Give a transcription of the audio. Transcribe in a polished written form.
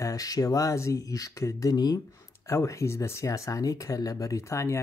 شێوازی ئیشکردنی ئەو حیزبە سیاسانەی کە لە بەریتانیا.